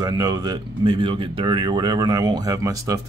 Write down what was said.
I know that maybe they'll get dirty or whatever, and I won't have my stuff.